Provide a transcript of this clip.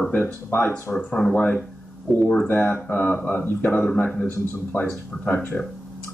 Bits, bytes are thrown away, or that you've got other mechanisms in place to protect you.